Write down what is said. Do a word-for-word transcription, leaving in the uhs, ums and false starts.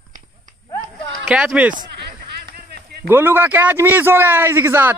Catch miss, Golu का catch miss हो गया है इसी के साथ।